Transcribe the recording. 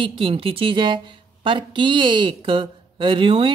قیمتی چیز ہے، پر کی ایہہ اک روئنڈ؟